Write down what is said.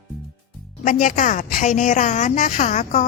บรรยากาศภายในร้านนะคะก็